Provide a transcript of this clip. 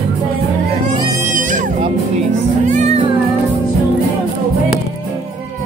Up, please.